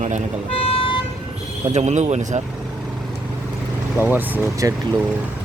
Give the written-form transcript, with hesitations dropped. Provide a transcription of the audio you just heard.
వెనకాల కొంచెం ముందుకు పోనీ సార్. ఫ్లవర్స్, చెట్లు.